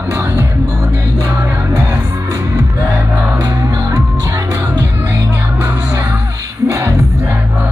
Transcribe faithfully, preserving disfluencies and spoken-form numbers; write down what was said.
너의 문을 열어. Next level. 널 결국엔 내가 부셔. Next level.